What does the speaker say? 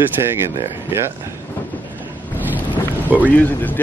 Just hang in there, yeah. What we're using is